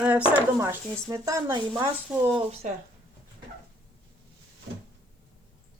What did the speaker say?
Все домашнє, і сметана, і масло, все.